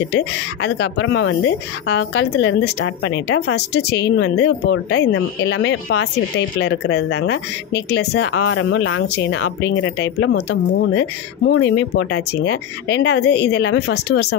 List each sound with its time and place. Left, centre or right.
0.1 s speech: left